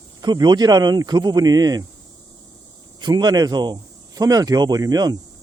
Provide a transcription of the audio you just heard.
그 묘지라는 그 부분이 중간에서 소멸되어 버리면